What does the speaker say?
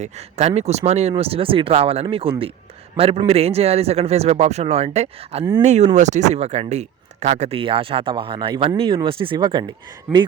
కానీ మీకు ఉస్మానియా యూనివర్సిటీలో సీట్ రావాలని మీకు ఉంది. మరి ఇప్పుడు మీరు ఏం చేయాలి second phase web ఆప్షన్లో అంటే అన్ని యూనివర్సిటీస్ ఇవ్వకండి. కాకతీయ, శాతవాహన ఇవన్నీ యూనివర్సిటీస్ ఇవ్వకండి. మీకు.